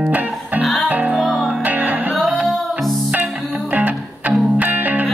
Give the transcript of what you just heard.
I thought I lost you.